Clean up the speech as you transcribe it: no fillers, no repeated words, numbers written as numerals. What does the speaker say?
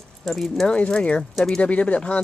No, he's right here. www.